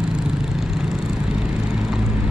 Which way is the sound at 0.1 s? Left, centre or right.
Centre.